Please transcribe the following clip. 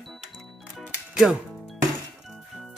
Go.